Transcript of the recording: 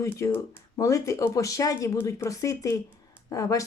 Будуть молити о пощаді, будуть просити, бачите,